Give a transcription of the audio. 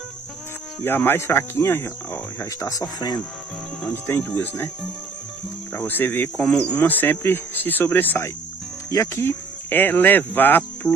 E a mais fraquinha, ó, já está sofrendo, onde tem duas, né? Para você ver como uma sempre se sobressai. E aqui é levar